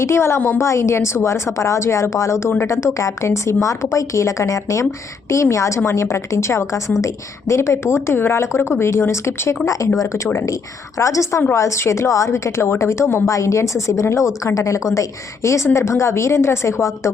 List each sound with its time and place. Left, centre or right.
0.0 s a woman's voice: left
9.6 s a woman's voice: left
13.2 s a woman's voice: left